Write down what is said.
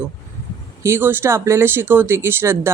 ही गोष्ट आपल्याला शिकवते की श्रद्धा.